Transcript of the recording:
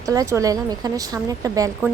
তলায় চলে এলাম। এখানে সামনে একটা ব্যালকনি।